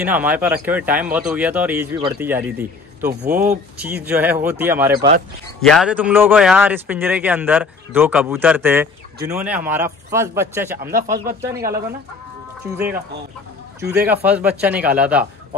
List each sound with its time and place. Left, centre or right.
0.0 s a man's voice: centre
3.1 s speech: right
3.8 s a man's voice: centre
10.8 s speech: right
11.1 s speech: centre
12.7 s a man's voice: centre